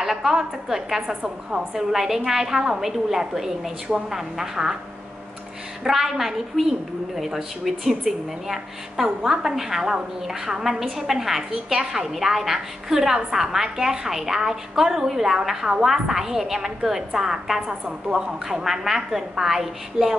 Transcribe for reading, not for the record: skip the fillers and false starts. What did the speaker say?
แล้วก็จะเกิดการสะสมของเซลลูไลท์ได้ง่าย ถ้าเราไม่ดูแลตัวเองในช่วงนั้นนะคะ ร่ายมานี่ผู้หญิงดูเหนื่อยต่อชีวิตจริงๆนะเนี่ย แต่ว่าปัญหาเหล่านี้นะคะ มันไม่ใช่ปัญหาที่แก้ไขไม่ได้นะ คือเราสามารถแก้ไขได้ ก็รู้อยู่แล้วนะคะว่าสาเหตุเนี่ยมันเกิดจากการสะสมตัวของไขมันมากเกินไปแล้ว